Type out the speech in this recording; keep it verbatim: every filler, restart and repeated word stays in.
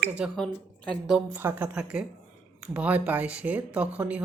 যখন একদম ফাঁকা থাকে, ভয় পায় সে, তখনই।